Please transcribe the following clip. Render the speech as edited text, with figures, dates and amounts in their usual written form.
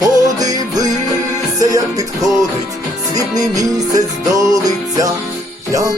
Подивися, як підходить срібний місяць до лиця, як.